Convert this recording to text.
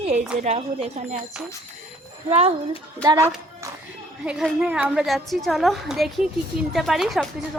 এই যে রাহুল এখানে আছে। রাহুল দাঁড়াও, এখানে আমরা যাচ্ছি, চলো দেখি কি কিনতে পারি সব কিছু।